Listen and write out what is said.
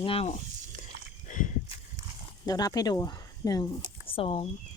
เง่า เดี๋ยวนับให้ดู หนึ่ง สอง